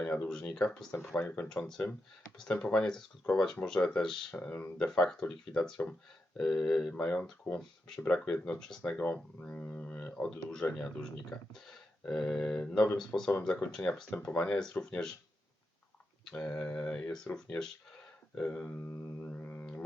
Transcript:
Dłużnika w postępowaniu kończącym. Postępowanie to skutkować może też de facto likwidacją majątku przy braku jednoczesnego oddłużenia dłużnika. Nowym sposobem zakończenia postępowania jest również